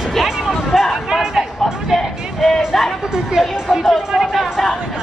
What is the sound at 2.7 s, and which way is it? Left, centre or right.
Speech, centre.